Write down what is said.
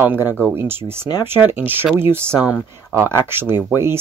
I'm gonna go into Snapchat and show you some actually ways.